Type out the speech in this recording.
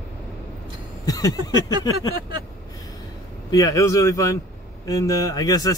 But yeah, it was really fun. And I guess that's